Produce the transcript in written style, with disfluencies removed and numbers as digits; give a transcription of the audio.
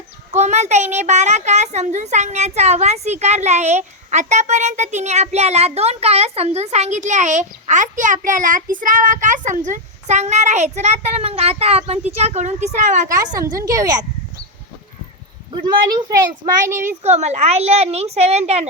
कोमलताईने 12 काळ समजून सांगण्याचं आव्हान स्वीकारलं आहे. आतापर्यंत तिने आपल्याला दोन काळ समजून सांगितले आहे. आज ती आपल्याला तिसरावा काळ समजून सांगणार आहे. चला तर मग, आता आपण तिच्याकडून तिसरावा काळ समजून घेऊयात. Good morning, friends. My name is Komal. I learning seventh standard.